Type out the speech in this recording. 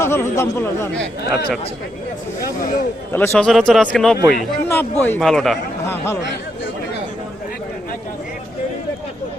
দাম বলা জানে। আচ্ছা আচ্ছা, তাহলে সচরাচর আজকে 90। 90। ভালোটা। হ্যাঁ, ভালো।